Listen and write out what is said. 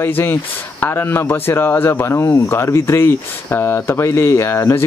चाहिँ आरनमा बसेर अझ भनौँ घरभित्रै तपाईँले नजिक।